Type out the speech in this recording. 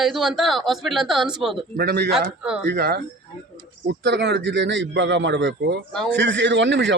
ಇದು ಅಂತ ಹಾಸ್ಪಿಟಲ್ ಅಂತ ಅನ್ಸ್ಬೋದು. ಮೇಡಮ್, ಈಗ ಉತ್ತರ ಕನ್ನಡ ಜಿಲ್ಲೆನೇ ಇಬ್ಬಾಗ ಮಾಡಬೇಕು. ಶಿರಸಿ, ಇದು ಒಂದು ನಿಮಿಷ.